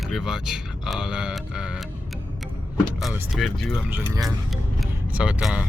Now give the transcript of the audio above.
Nagrywać, ale stwierdziłem, że nie. Cała ta